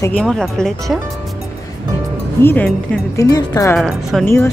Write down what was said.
Seguimos la flecha. Miren, tiene hasta sonido.